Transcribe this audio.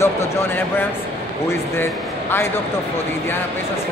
Dr. John Abrams, who is the eye doctor for the Indiana Pacers.